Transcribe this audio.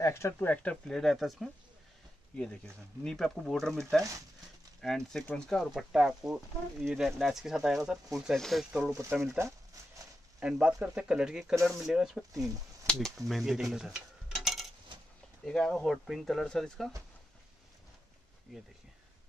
Extra to extra flare रहता है इसमें। ये देखिए सर, नी पे आपको बॉर्डर मिलता है एंड सीक्वेंस का, और दुपट्टा आपको ये लेस के साथ आएगा sir, full size का स्टॉल दुपट्टा मिलता है। एंड बात करते हैं कलर की, कलर मिलेगा इसमें 3। एक मेहंदी कलर, ये देखिए सर, एक आएगा hot pink colour sir इसका, ये देखिए।